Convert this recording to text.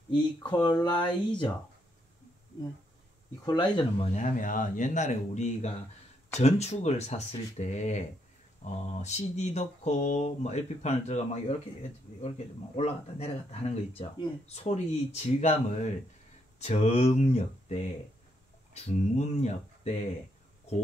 이퀄라이저. 예. 이퀄라이저는 뭐냐면 옛날에 우리가 전축을 샀을 때 CD 넣고 뭐 LP판을 들어가 막 이렇게 이렇게 막 올라갔다 내려갔다 하는 거 있죠. 예. 소리 질감을 저음역대, 중음역대,